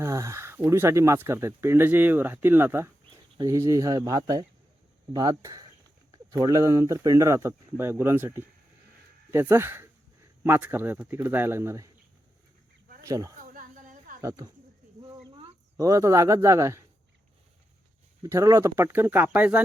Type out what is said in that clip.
उडीसाठी माच करतायत. पेंड जे राहतील ना आता, म्हणजे ही जी हा भात आहे, भात सोडल्यानंतर पेंड राहतात गुरांसाठी, त्याचं माच करतायत. आता तिकडे जायला लागणार आहे. चलो, जातो. हो, आता जागाच जागा आहे. मी ठरवलं होतं पटकन कापायचा.